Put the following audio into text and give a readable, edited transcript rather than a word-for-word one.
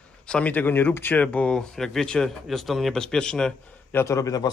Sami tego nie róbcie, bo jak wiecie, jest to niebezpieczne. Ja to robię na własny.